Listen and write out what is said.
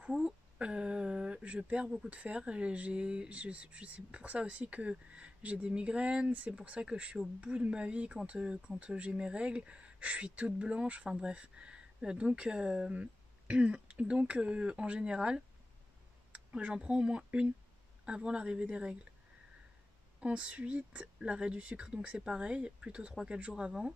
Coup, je perds beaucoup de fer. C'est pour ça aussi que j'ai des migraines, c'est pour ça que je suis au bout de ma vie quand j'ai mes règles. Je suis toute blanche, enfin bref. Donc en général, j'en prends au moins une avant l'arrivée des règles. Ensuite, l'arrêt du sucre, donc c'est pareil, plutôt 3-4 jours avant.